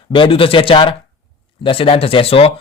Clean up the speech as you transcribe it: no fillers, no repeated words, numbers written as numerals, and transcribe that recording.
બે દુ થશે 4, દસે દાન થશે 100.